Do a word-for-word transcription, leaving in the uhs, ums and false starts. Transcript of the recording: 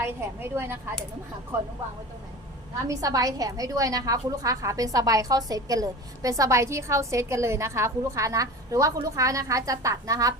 แถมให้ด้วยนะคะ เดี๋ยวน้องหาก่อนต้องวางไว้ตรงไหนนะมีสบายแถมให้ด้วยนะคะ คุณลูกค้าขาเป็นสบายเข้าเซตกันเลย เป็นสบายที่เข้าเซตกันเลยนะคะ คุณลูกค้านะ หรือว่าคุณลูกค้านะคะจะตัดนะคะ